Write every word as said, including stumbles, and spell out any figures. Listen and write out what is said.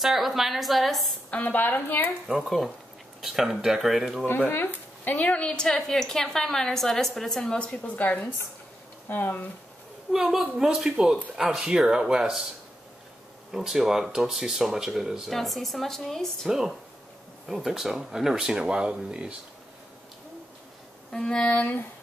Start with miner's lettuce on the bottom here. Oh, cool. Just kind of decorate it a little bit. Mm-hmm. And you don't need to if you can't find miner's lettuce, but it's in most people's gardens. Um, Well, mo- most people out here, out west, I don't see a lot. Don't see so much of it as. Uh, don't see so much in the East? No, I don't think so. I've never seen it wild in the East. And then